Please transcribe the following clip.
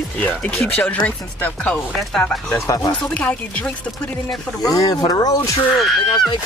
It keeps your drinks and stuff cold. That's 5 5. That's 5 5. Ooh, so we got to get drinks to put it in there for the road. Yeah, for the road trip. They going to stay